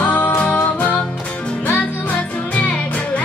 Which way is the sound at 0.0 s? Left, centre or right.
Left.